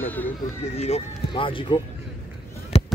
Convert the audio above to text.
Metto dentro il piedino magico.